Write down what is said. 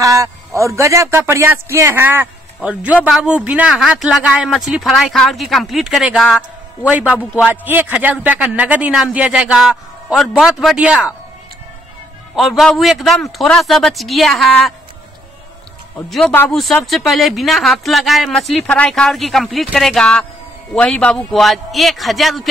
है और गजब का प्रयास किए हैं। और जो बाबू बिना हाथ लगाए मछली फ्राई खा की कंप्लीट करेगा वही बाबू को आज 1000 रुपया का नगद इनाम दिया जाएगा। और बहुत बढ़िया, और बाबू एकदम थोड़ा सा बच गया है। और जो बाबू सबसे पहले बिना हाथ लगाए मछली फ्राई खा की कंप्लीट करेगा वही बाबू को आज 1000 रुपया।